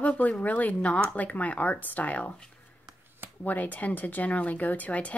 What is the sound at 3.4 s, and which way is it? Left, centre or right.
Speech, left.